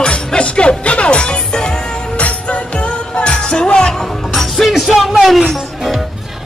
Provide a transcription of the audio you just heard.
Let's go. Come on. Say what? Sing the song, ladies.